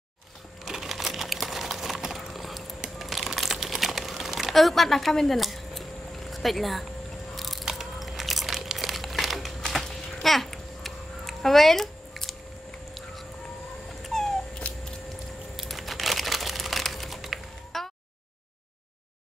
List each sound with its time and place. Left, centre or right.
0.7 s a sound: centre
3.0 s typing: centre
7.3 s crunch: centre
10.2 s babbling: centre
14.0 s cat: centre
15.5 s crumpling: centre